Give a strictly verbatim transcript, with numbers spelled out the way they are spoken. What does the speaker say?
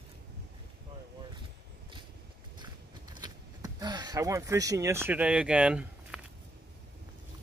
I went fishing yesterday again.